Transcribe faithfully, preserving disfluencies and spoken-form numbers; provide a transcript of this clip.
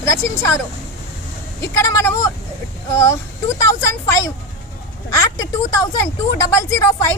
రచించారు. ఇక్కడ మనము two thousand five Act two thousand two double zero five.